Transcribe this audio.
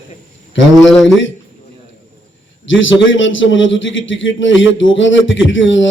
काय म्हणायला लागली? जी सगळी माणसं म्हणत होती की तिकीट नाही, हे दोघांना तिकीट.